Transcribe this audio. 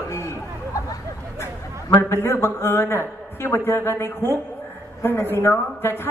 อี้ มันเป็นเรื่องบังเอิญน่ะที่มาเจอกันในคุก นั่นน่ะสิเนาะ จะใช่